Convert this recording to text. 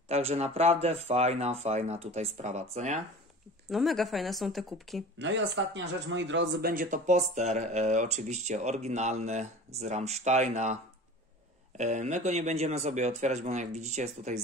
Także naprawdę fajna, fajna tutaj sprawa, co nie? No mega fajne są te kubki. No i ostatnia rzecz, moi drodzy, będzie to poster, oczywiście oryginalny z Rammsteina. My go nie będziemy sobie otwierać, bo jak widzicie, jest tutaj.